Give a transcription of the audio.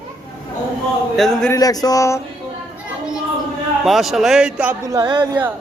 এখন রিল্যাক্স। মাশাআল্লাহ, এই তো আব্দুল্লাহ, এ মিয়া।